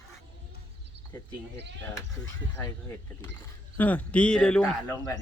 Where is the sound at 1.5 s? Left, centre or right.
Right.